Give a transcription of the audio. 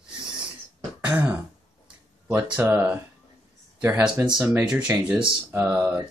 But there has been some major changes.